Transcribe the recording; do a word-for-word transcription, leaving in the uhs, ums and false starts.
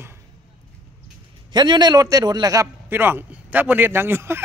เห็นอยู่ในรถแต่โดนแหละครับ พี่น้องจักเพิ่นเฮ็ดหยังอยู่